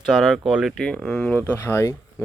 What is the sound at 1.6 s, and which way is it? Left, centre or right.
Speech, left.